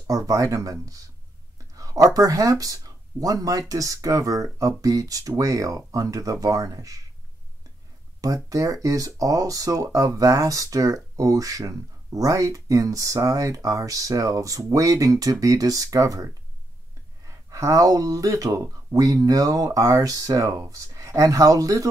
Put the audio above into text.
Or vitamins. Or perhaps one might discover a beached whale under the varnish. But there is also a vaster ocean right inside ourselves, waiting to be discovered. How little we know ourselves, and how little